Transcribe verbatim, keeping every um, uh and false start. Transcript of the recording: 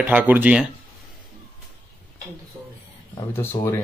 ठाकुर जी हैं, अभी तो सो रहे हैं।